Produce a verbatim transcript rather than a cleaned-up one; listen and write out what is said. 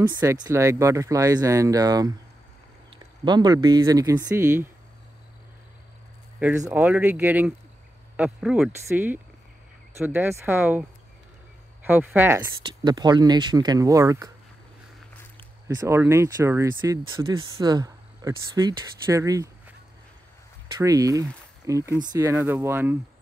Insects like butterflies and um, bumblebees, and you can see it is already getting a fruit. See, so that's how how fast the pollination can work. It's all nature, you see. So this is uh, a sweet cherry tree, and you can see another one.